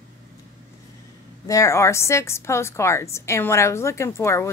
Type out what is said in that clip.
There are 6 postcards, and what I was looking for was